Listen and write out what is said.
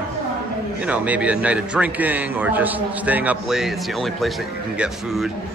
You know, maybe a night of drinking or just staying up late. It's the only place that you can get food.